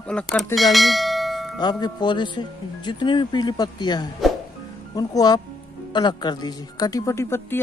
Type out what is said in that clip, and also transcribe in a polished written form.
अलग करते जाइए। आपके पौधे से जितनी भी पीली पत्तियां हैं उनको आप अलग कर दीजिए। कटी पटी पत्ती।